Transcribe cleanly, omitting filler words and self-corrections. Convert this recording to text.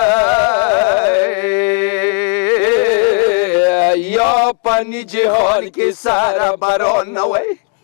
یا په ني جهان کې سره بران نه وای.